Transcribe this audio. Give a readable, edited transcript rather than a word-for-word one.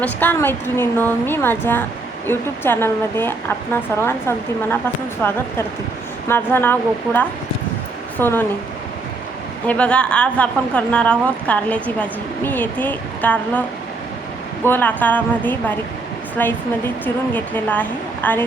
नमस्कार मैत्रिणींनो, मी माझ्या यूट्यूब चॅनलमध्ये आपणा सर्वांचं अगदी मनापासून स्वागत करते. माझं नाव गोकुळा सोनोने. हे बघा, आज आपण करणार आहोत कारल्याची भाजी. मी येथे कारलं गोल आकारामध्ये बारीक स्लाईसमध्ये चिरून घेतलेलं आहे आणि.